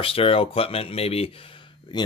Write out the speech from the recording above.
stereo equipment, maybe,